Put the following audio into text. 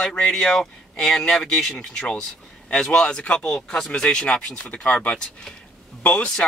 Radio, and navigation controls, as well as a couple customization options for the car. But Bose.